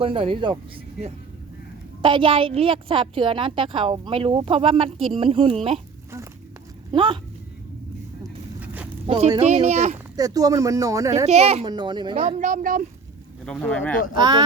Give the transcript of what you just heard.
หน่อยนี้ดอกเนี่ย แต่ยายเรียกสาบเสือนะ แต่เขาไม่รู้เพราะว่ามันกลิ่นมันหึ่นไหมเนาะ ดอกเลยน้อง จีเนี่ย แต่ตัวมันเหมือนหนอนอะนะ เจ๊ ตัวมันเหมือนหนอนเห็นไหม ดมดมดม จะดมทำไมแม่ ตัว